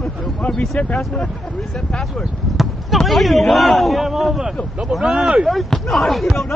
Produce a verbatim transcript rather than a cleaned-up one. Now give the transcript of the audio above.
Reset password. Reset password. Nói nhiều quá. Game over. Double nine.